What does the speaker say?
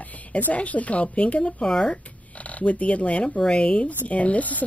It's actually called Pink in the Park with the Atlanta Braves, and this is a